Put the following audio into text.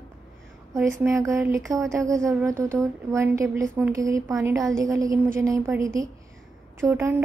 और इसमें अगर लिखा हुआ था अगर ज़रूरत हो तो 1 टेबल स्पून के करीब पानी डाल देगा, लेकिन मुझे नहीं पड़ी थी। छोटा अंडा।